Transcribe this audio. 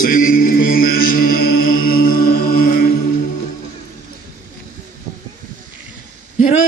Синку, не жаль. Герой.